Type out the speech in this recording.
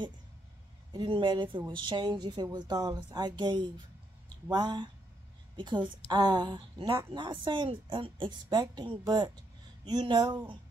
It didn't matter if it was change, if it was dollars. I gave. Why? Because I, not saying expecting, but you know,